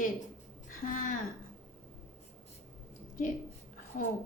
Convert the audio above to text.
7 5 7 6.